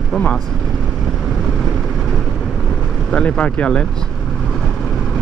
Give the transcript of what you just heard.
Ficou massa. Vou limpar aqui a lente.